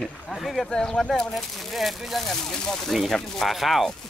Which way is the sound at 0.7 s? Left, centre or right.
Centre.